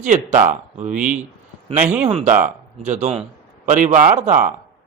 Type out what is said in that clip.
چیتا وی نہیں ہوندا جدوں پریوار دا۔